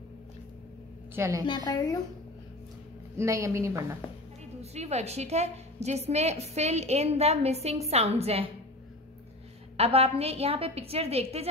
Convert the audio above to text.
चलें। मैं पढ़ लूँ? नहीं, अभी नहीं पढ़ना। हमारी दूसरी वर्कशीट है जिसमें fill in the missing sounds हैं। अब आपने यहाँ पे पिक्चर देखते।